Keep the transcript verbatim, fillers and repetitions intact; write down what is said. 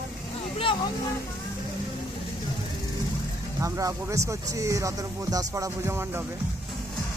আমরা প্রবেশ করছি রতনপুর দাসপাড়া পুজো মণ্ডপে।